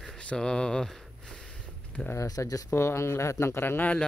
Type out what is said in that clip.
So sa Diyos po ang lahat ng karangalan.